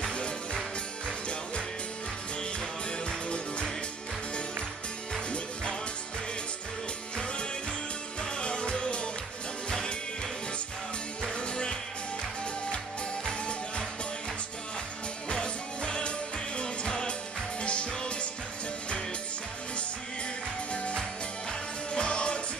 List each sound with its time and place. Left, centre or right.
0.1 s music: left
3.1 s music: left
8.2 s music: left
11.2 s music: left
15.2 s music: left
20.7 s music: left